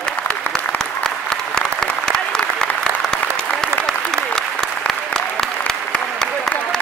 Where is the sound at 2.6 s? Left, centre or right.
Left.